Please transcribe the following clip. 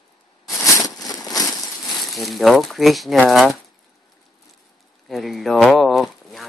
Hello, Krishna. Hello.